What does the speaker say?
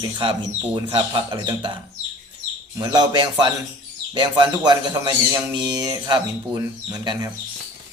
เป็นคราบหินปูนคราบพักอะไรต่างๆ เหมือนเราแปรงฟันทุกวันก็ทำไมถึงยังมีคราบหินปูนเหมือนกันครับ